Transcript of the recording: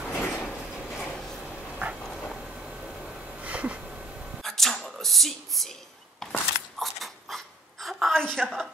Facciamolo, sì. Aia.